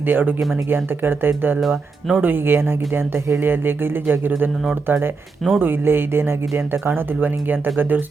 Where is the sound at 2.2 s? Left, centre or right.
Right.